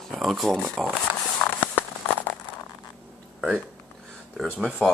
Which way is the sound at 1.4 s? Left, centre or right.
Left.